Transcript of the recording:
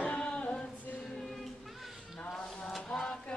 Atu. Nāna.